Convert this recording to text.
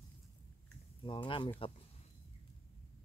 หน่องามอยู่ครับ